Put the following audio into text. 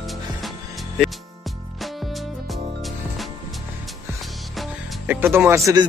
Ekta to Mercedes.